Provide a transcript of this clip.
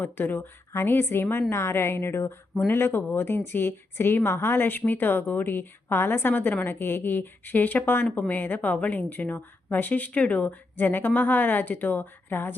ఒత్తురు అని శ్రీమన్నారాయణుడు మునులకు బోధించి శ్రీ మహాలక్ష్మితో కూడి పాలసముద్రమునకేగి శేషపానుపు మీద పవ్వళించును. వశిష్ఠుడు జనక మహారాజుతో, రాజా.